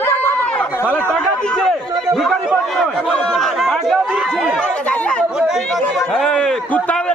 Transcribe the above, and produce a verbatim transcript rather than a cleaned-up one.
তাহলে টাকা দিচ্ছে, ভিখারি পার্টি নয়, টাকা দিচ্ছে। এই কুত্তা।